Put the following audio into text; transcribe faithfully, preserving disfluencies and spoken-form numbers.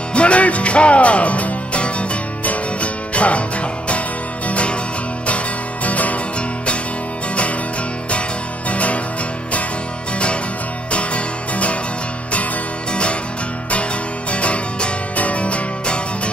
My name's Cobb. Cobb, Cobb.